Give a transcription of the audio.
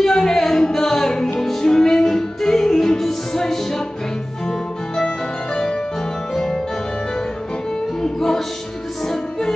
Melhor é andarmos mentindo, seja quem for. Gosto de saber.